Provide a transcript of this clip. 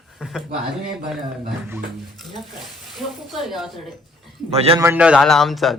अजून एक भात दे. ह्यो कुकर घ्यावा थोडे. भजन मंडळ झाला आमचा.